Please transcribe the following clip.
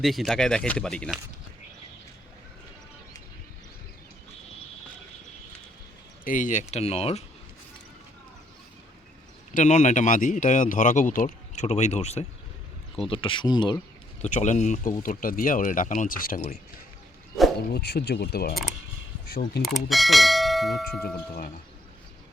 দেখি ডাকায় দেখাইতে পারি কিনা। এই যে একটা নর, এটা নর না, এটা মাদি, এটা ধরা কবুতর, ছোট ভাই ধরছে। কবুতরটা সুন্দর। তো চলেন কবুতরটা দিয়ে ওরে ডাকানোর চেষ্টা করি। ও রোদ সহ্য করতে পারে না, শৌখিন কবুতর তো, রোদ সহ্য করতে পারে না।